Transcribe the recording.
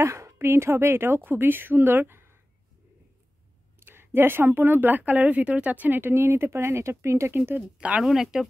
Print হবে, এটাও খুবই সুন্দর। যারা সম্পূর্ণ ব্ল্যাক কালারের ভিতরে চাচ্ছেন এটা নিয়ে নিতে পারেন। এটা প্রিন্টটা কিন্তু দারুণ একটা।